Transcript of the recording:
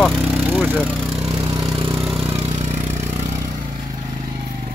Буся.